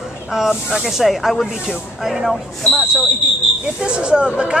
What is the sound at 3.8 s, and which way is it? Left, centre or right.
Speech, centre.